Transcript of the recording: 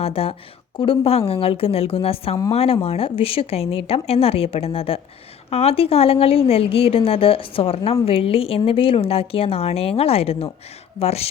കുടുംബാംഗങ്ങൾക്ക് നൽകുന്ന സമ്മാനമാണ് വിഷു കൈനീട്ടം എന്നറിയപ്പെടുന്നത്. ആദ്യകാലങ്ങളിൽ നൽകിയിരുന്നത് സ്വർണം, വെള്ളി എന്നിവയിലുണ്ടാക്കിയ നാണയങ്ങളായിരുന്നു.